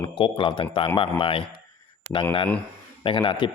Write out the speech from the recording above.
ก๊กเหล่าต่างๆ มากมาย ดังนั้นในขณะที่